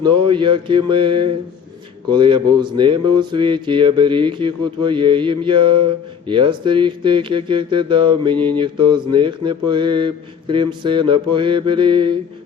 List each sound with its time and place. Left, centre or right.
0.0 s speech: centre